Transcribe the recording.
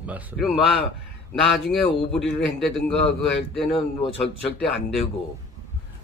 맞습니다. 그럼 막 나중에 오브리를 한다든가 그거 할 때는 뭐 절대 안 되고.